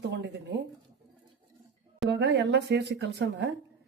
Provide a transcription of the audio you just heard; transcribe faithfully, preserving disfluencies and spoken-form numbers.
ತೊಗೊಂಡಿದ್ದೀನಿ. ಇವಾಗ ಎಲ್ಲ ಸೇರಿಸಿ ಕಲ್ಸೋಣ.